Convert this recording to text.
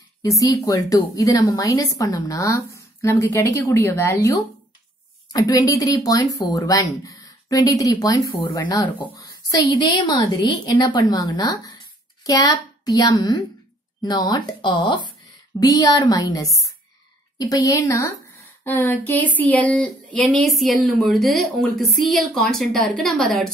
Is equal to, இது நம்ம minus பண்ணோம்னா நமக்கு கிடைக்கக்கூடிய வேல்யூ 23.41, 23.41 இருக்கும். ஸோ இதே மாதிரி என்ன பண்ணுவாங்கன்னா cap M naught of Br minus. இப்ப ஏன்னா KCl NaCl பொழுது உங்களுக்கு Cl கான்ஸ்டன்டா இருக்கு, நம்ம அதை.